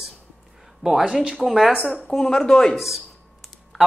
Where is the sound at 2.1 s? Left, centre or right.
Centre.